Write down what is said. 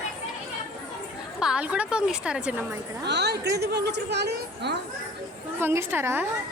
పాలు కూడా పొంగిస్తారా చిన్నమ్మ ఇక్కడ? ఇక్కడ ఎందుకు పంపించిన పాలు? పొంగిస్తారా?